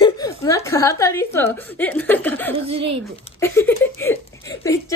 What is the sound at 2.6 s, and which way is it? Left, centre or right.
Speech, centre.